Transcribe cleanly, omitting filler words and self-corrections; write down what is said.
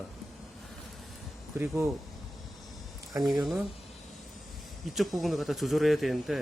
그리고 아니면은 이쪽 부분을 갖다 조절해야 되는데.